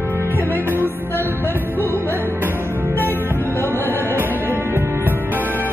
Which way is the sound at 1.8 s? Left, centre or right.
Left.